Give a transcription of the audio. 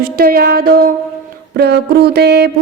यादो प्रकृते.